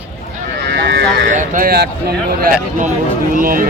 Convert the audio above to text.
এটাই 1 নম্বর, 1 নম্বর, 2 নম্বর।